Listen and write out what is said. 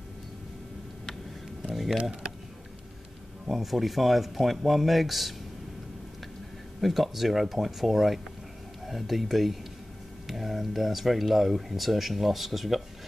There we go. 145.1 megs. We've got 0.48 dB, and it's very low insertion loss because we've got